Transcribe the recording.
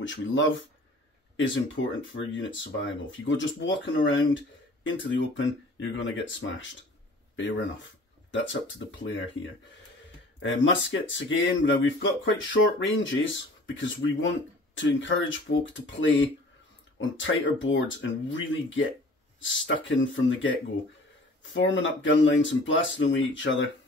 Which we love, is important for unit survival. If you go just walking around into the open, you're going to get smashed. Fair enough. That's up to the player here. Muskets again. Now we've got quite short ranges because we want to encourage folk to play on tighter boards and really get stuck in from the get-go, forming up gun lines and blasting away each other.